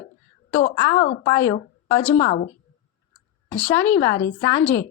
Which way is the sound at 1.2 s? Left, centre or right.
Centre.